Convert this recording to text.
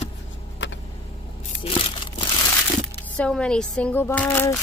Let's see. So many single bars.